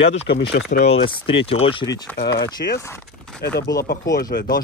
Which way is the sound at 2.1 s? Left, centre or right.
Left.